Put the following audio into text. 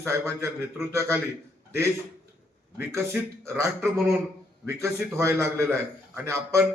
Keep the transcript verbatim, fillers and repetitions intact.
साहेबांच्या नेतृत्वाखाली देश विकसित राष्ट्र म्हणून विकसित व्हायला लागलेला आहे आणि आपण.